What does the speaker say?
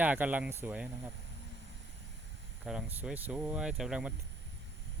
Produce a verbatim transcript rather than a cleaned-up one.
ญ้ากำลังสวยนะครับ กำลังสวยๆแต่กำลังมัน